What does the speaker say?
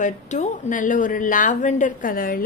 2 நல்ல ஒரு லாவெண்டர் கலரில்.